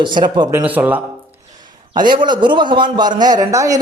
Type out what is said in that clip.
சிறப்பு அப்படின்னு சொல்லலாம். அதே போல் குரு பகவான் பாருங்க,